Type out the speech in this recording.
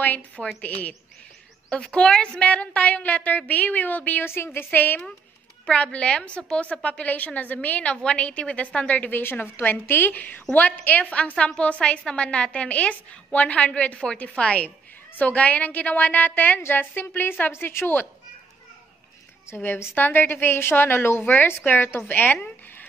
0.48. Of course, meron tayong letter B. We will be using the same problem. Suppose a population has a mean of 180 with a standard deviation of 20. What if ang sample size naman natin is 145? So, gaya ng ginawa natin, just simply substitute. So, we have standard deviation all over square root of n.